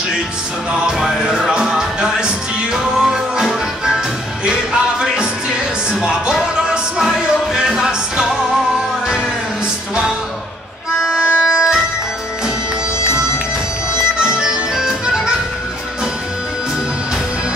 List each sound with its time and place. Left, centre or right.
1.0 s music: centre
11.0 s music: centre
14.1 s music: centre